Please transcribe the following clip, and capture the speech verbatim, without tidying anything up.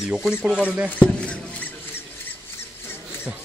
横に転がるね。